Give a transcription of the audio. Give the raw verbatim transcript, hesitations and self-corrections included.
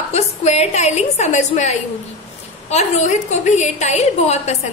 आपको square tiling समझ में आई होगी और रोहित को भी ये टाइल बहुत पसंद।